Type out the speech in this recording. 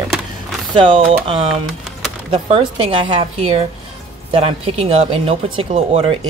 So the first thing I have here that I'm picking up in no particular order